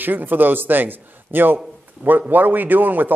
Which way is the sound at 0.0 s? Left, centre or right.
Right.